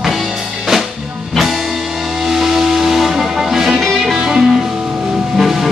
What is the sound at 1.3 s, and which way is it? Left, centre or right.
Music, centre.